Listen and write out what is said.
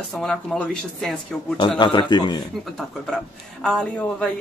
Sam onako malo više scenski obučena. Atraktivnije. Onako, tako je, bravo. Ali, ovaj,